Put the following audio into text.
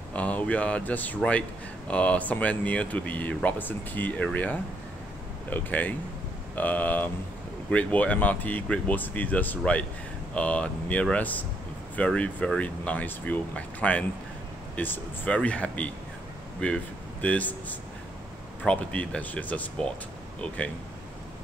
We are just right somewhere near to the Robertson Quay area. Okay, Great World MRT, Great World City just right near us. Very, very nice view. My client is very happy with this property that she just bought. Okay.